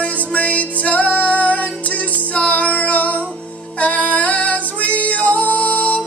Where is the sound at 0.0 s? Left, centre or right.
Left.